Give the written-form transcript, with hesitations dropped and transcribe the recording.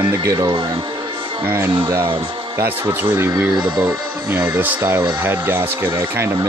The good O-ring. And that's what's really weird about, you know, this style of head gasket. I kind of